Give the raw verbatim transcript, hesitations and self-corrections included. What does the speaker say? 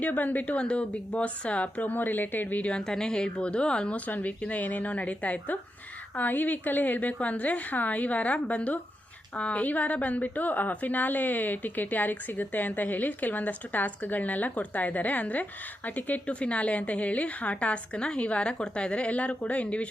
Video ಬಂದುಬಿಟ್ಟು ಒಂದು Bigg Boss promo related video ಅಂತಲೇ ಹೇಳ್ಬೋದು. ಆಲ್ಮೋಸ್ಟ್ ಒಂದು ವೀಕಿಂದ ಏನೇನೋ ನಡೀತಾ ಇತ್ತು. ಆ, ಈ ವೀಕಲ್ಲಿ ಹೇಳಬೇಕು ಅಂದರೆ, ಈ ವಾರ ಬಂದು ಆ, ಈ ವಾರ ಬಂದುಬಿಟ್ಟು ಫಿನಾಲೆ ಟಿಕೆಟ್ ಯಾರಿಗೆ ಸಿಗುತ್ತೆ ಅಂತ ಹೇಳಿ ಕೆಲವೊಂದಷ್ಟು ಟಾಸ್ಕ್ಗಳನ್ನೆಲ್ಲ ಕೊಡ್ತಾ ಇದ್ದಾರೆ. ಅಂದರೆ ticket to finale ಅಂತ ಹೇಳಿ ಆ ಟಾಸ್ಕ್ನ ಈ ವಾರ ಕೊಡ್ತಾ ಇದ್ದಾರೆ. ಎಲ್ಲರೂ ಕೂಡ ಇಂಡಿವಿಜುವಲ್.